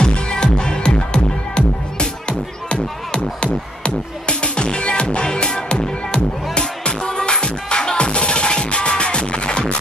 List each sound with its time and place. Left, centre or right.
0.0 s music: left